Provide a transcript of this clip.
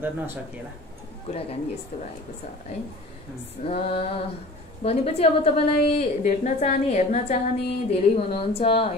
नसकिएला। कुराकानी यस्तो भएको छ है। भनेपछि अब तपाईँलाई भेट्न चाहने, हेर्न चाहने धेरै हुनुहुन्छ।